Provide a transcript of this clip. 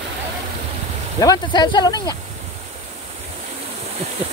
Levántese del suelo, niña.